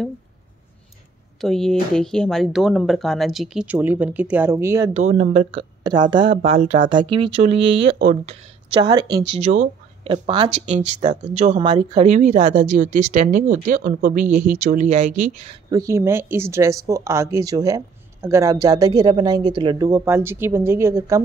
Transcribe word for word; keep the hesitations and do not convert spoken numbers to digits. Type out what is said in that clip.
तो ये देखिए हमारी दो नंबर कान्हा जी की चोली बनके तैयार हो गई है। दो नंबर राधा बाल राधा की भी चोली है ये, और चार इंच जो पाँच इंच तक जो हमारी खड़ी हुई राधा जी होती है, स्टैंडिंग होती है, उनको भी यही चोली आएगी। क्योंकि मैं इस ड्रेस को आगे जो है, अगर आप ज़्यादा घेरा बनाएंगे तो लड्डू गोपाल जी की बन जाएगी, अगर कम।